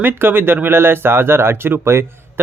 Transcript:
कमीत कमी दर मिळाला आहे 6800 रुपये. तर.